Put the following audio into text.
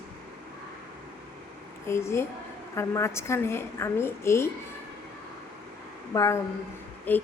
এই যে, আর মাঝখানে আমি এই।